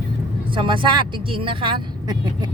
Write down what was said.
ธรรมชาติจริง ๆ นะคะ